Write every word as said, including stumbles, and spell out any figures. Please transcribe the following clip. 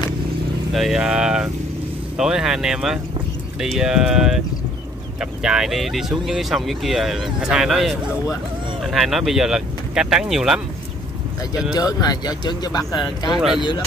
Rồi à, tối hai anh em á đi à, cầm chài đi đi xuống dưới cái sông dưới kia. Anh hai nói anh hai nói bây giờ là cá trắng nhiều lắm. Tại cho trớn này, cho trớn cho bắt cá đây dữ lắm.